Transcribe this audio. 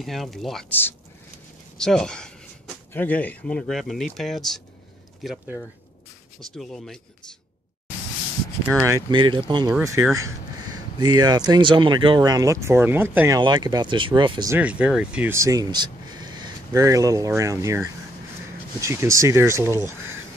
Have lots. So, okay, I'm gonna grab my knee pads, get up there. Let's do a little maintenance. All right, made it up on the roof here. The things I'm gonna go around and look for, and one thing I like about this roof is there's very few seams. Very little around here. But you can see there's a little